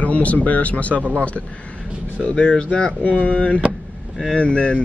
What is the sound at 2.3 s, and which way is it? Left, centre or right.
Speech, left.